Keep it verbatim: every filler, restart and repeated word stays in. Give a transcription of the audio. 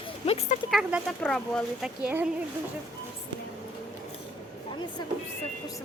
Мы, кстати, когда-то пробовали такие, они дуже вкусные. Они со, со вкусом.